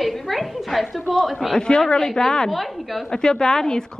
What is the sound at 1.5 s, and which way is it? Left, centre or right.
Speech, left.